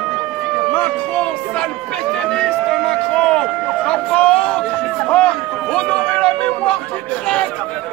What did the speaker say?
Macron, sale pétainiste, Macron! T'as pas honte, hein? Honorer la mémoire du traître.